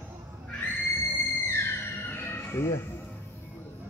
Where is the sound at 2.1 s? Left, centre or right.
Left.